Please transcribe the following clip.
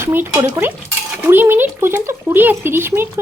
Minute করে করে 20 minute পর্যন্ত, 20 আর 30 মিনিট।